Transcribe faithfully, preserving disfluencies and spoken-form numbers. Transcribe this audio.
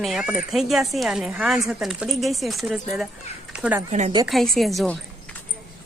ને આપણે થઈ ગયા છે અને હાંજ હતન પડી ગઈ છે. સુરજ દાદા થોડા ઘણા દેખાય છે જો.